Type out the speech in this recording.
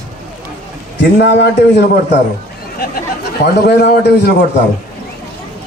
తిన్నావా అంటే విజిల్ కొడతారు, పండుగైనావంటే విజిల్ కొడతారు.